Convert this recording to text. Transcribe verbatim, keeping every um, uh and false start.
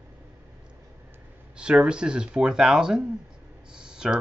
Services is four thousand.